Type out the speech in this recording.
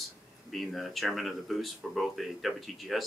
Being the chairman of the booths for both the WTGS